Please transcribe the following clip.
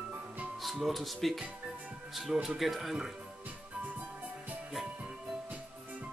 Slow to speak, slow to get angry. Yeah.